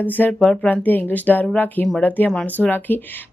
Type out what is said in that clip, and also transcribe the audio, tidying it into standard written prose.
પરપ્રાંતીય English દારૂ રાખી, મળતિયા માણસો રાખી.